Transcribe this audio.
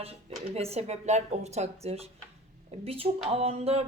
Ve sebepler ortaktır. Birçok alanda.